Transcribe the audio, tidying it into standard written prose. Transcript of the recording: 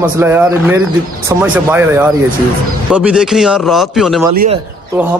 मसला यार, मेरी समझ से बाहर है यार ये चीज़। तो अभी देखें यार रात भी होने वाली है, तो हम।